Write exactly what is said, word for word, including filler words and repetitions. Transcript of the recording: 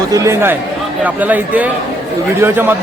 ज्योतिर्लिंग आहे. तर आपल्याला इथे व्हिडिओच्या माध्यमातून.